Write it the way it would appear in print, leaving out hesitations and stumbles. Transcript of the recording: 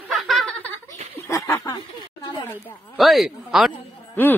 ஓய்.